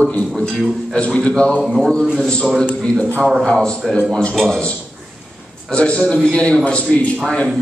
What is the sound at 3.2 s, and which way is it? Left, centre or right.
Speech, centre.